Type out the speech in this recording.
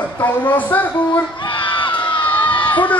Thomas Bergboer. Voor de